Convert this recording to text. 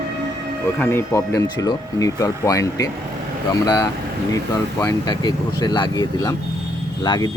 ওখানেই প্রবলেম ছিল নিউট্রাল পয়েন্টে। তো আমরা নিউট্রাল পয়েন্টটাকে ঘষে লাগিয়ে দিলাম। লাগিয়ে।